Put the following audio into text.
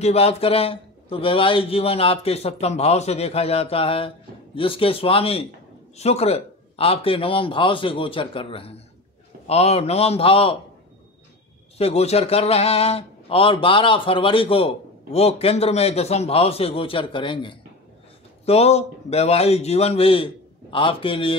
की बात करें तो वैवाहिक जीवन आपके सप्तम भाव से देखा जाता है, जिसके स्वामी शुक्र आपके नवम भाव से गोचर कर रहे हैं और नवम भाव से गोचर कर रहे हैं और 12 फरवरी को वो केंद्र में दसम भाव से गोचर करेंगे। तो वैवाहिक जीवन भी आपके लिए।